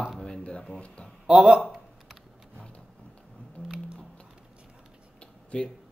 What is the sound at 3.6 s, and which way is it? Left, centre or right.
Speech, left.